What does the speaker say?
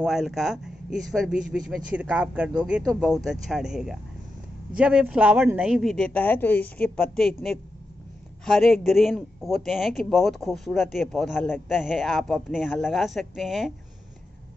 Oil का इस पर बीच बीच में छिड़काव कर दोगे तो बहुत अच्छा रहेगा। जब ये फ्लावर नहीं भी देता है तो इसके पत्ते इतने हरे ग्रीन होते हैं कि बहुत खूबसूरत ये पौधा लगता है। आप अपने यहाँ लगा सकते हैं।